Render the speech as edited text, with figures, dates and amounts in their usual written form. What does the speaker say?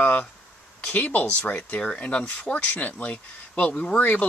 cables right there, and unfortunately, well, we were able